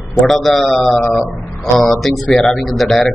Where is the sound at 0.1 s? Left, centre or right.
Centre.